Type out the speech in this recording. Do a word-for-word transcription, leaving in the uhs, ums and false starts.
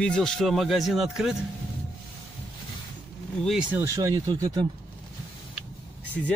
Видел, что магазин открыт. Выяснилось, что они только там сидят.